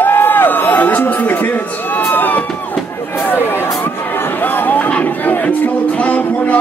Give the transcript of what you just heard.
And this one's for the kids. It's called Clown Pornography.